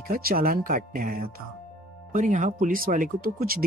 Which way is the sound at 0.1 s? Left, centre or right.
Right.